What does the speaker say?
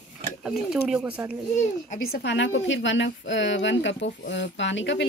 अभी चूड़ियों को साथ ले लेंगे। अभी सफाना को फिर 1 कप ऑफ पानी का।